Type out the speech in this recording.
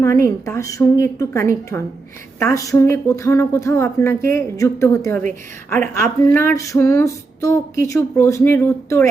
মানেন তার সঙ্গে একটু কানেক্ট হন, তার সঙ্গে কোথাও না কোথাও আপনাকে যুক্ত হতে হবে। আর আপনার সমস্ত কিছু প্রশ্নের উত্তর।